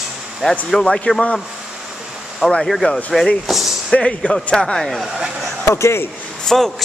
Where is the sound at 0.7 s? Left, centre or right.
Centre.